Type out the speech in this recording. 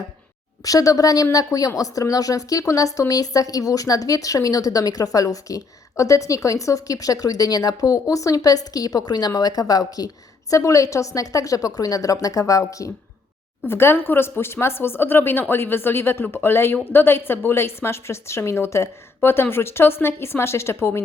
Przed obraniem nakłuj ją ostrym nożem w kilkunastu miejscach i włóż na 2-3 minuty do mikrofalówki. Odetnij końcówki, przekrój dynię na pół, usuń pestki i pokrój na małe kawałki. Cebulę i czosnek także pokrój na drobne kawałki. W garnku rozpuść masło z odrobiną oliwy z oliwek lub oleju, dodaj cebulę i smaż przez 3 minuty. Potem wrzuć czosnek i smaż jeszcze pół minuty.